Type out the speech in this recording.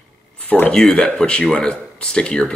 For you, that puts you in a stickier